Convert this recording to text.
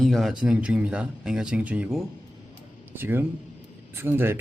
강의가 진행 중입니다. 강의가 진행 중이고 지금 수강자의